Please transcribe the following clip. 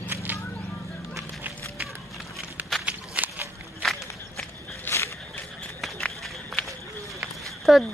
तो।